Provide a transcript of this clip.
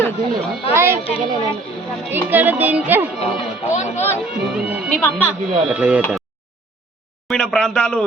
ఇక్కడ దించ. మీ పప్ప. గ్రామీణ ప్రాంతాలు.